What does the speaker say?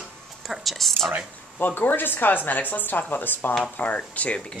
purchased. All right. Well, Gorgeous Cosmetics, let's talk about the spa part too, because